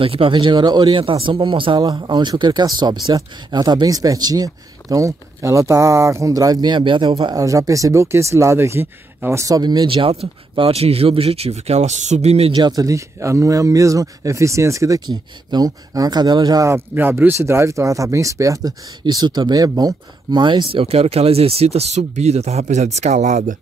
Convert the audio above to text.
Daqui pra frente agora orientação pra mostrar ela aonde que eu quero que ela sobe, certo? Ela tá bem espertinha, então ela tá com o drive bem aberto, ela já percebeu que esse lado aqui, ela sobe imediato para atingir o objetivo, que ela subir imediato ali, ela não é a mesma eficiência que daqui. Então a cadela já abriu esse drive, então ela tá bem esperta, isso também é bom, mas eu quero que ela exercita subida, tá, rapaziada? Escalada.